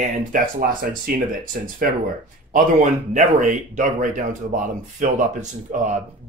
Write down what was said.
And that's the last I'd seen of it since February. Other one never ate, dug right down to the bottom, filled up its